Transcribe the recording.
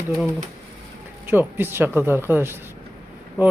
Durum bu. Çok pis çakıldı arkadaşlar.